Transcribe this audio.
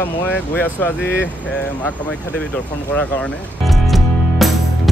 মই গৈ আছোঁ আজি মা কামাখ্যা দেৱী দৰ্শন কৰাৰ কাৰণে।